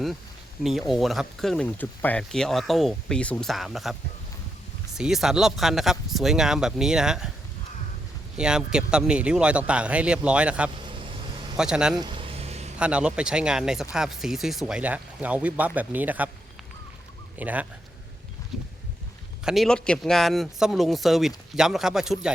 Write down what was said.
นีโอนะครับ เครื่อง 1.8 เกียร์ออโต้ปี 03 นะครับ สีสันรอบคันนะครับ สวยงามแบบนี้นะฮะ พยายามเก็บตำหนิริ้วรอยต่างๆ ให้เรียบร้อยนะครับ เพราะฉะนั้น ท่านเอารถไปใช้งานในสภาพสีสวยๆเลยฮะเงาวิบวับแบบนี้นะครับ นี่นะฮะ คันนี้รถเก็บงานซ่อมบำรุง service ย้ำนะครับว่าชุดใหญ่